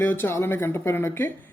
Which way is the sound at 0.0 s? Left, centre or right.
Left.